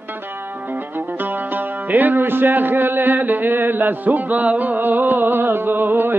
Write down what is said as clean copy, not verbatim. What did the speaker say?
Îro şexlê le subazo.